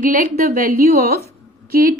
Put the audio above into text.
Neglect the value of K.